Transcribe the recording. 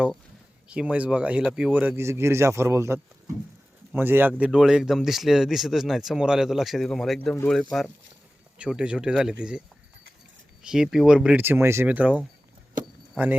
ही म्हैस बघा, हिला प्युअर गिर जाफर बोलतात. म्हणजे अगदी डोळे एकदम दिसतच नाहीत, समोर आले तर लक्षात येतो तुम्हाला. एकदम डोळे फार छोटे छोटे झाले तिचे. ही प्युअर ब्रीडची म्हैस आहे मित्रांनो. आणि.